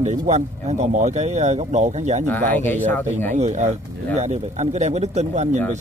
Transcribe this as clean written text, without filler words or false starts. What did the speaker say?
Điểm của anh, còn mọi cái góc độ khán giả nhìn vào thì tùy mỗi người. Khán giả đi vậy. Anh cứ đem cái đức tin của anh nhìn về.